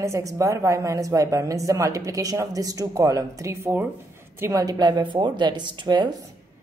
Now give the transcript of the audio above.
X bar, y minus y bar, means the multiplication of these two columns, 3, 4, 3 multiplied by 4, that is 12.